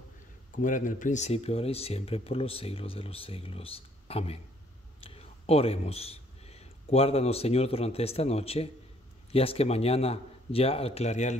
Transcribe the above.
Como era en el principio, ahora y siempre, por los siglos de los siglos. Amén. Oremos. Guárdanos, Señor, durante esta noche, y haz que mañana, ya al clarear